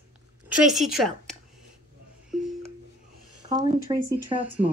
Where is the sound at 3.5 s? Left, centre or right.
Centre.